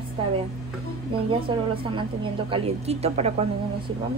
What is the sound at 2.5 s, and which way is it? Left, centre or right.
Speech, centre.